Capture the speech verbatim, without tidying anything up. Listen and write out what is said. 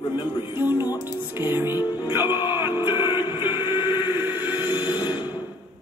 Remember you. You're not scary. Come on, dig deep!